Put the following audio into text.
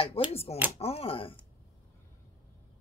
Like, what is going on?